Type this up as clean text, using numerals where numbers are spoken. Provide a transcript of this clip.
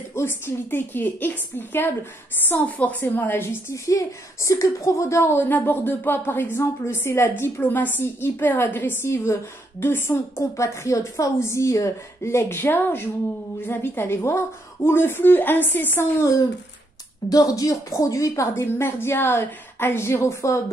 Hostilité qui est explicable sans forcément la justifier. Ce que Provodor n'aborde pas, par exemple, c'est la diplomatie hyper agressive de son compatriote Fawzi Lekjaa, je vous invite à aller voir, ou le flux incessant d'ordures produits par des merdias algérophobes.